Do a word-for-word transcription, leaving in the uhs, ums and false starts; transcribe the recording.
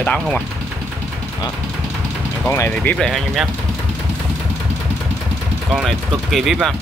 Tám không à. Đó. Con này thì vi ai pi này anh em nhé. Con này cực kỳ vi ai pi.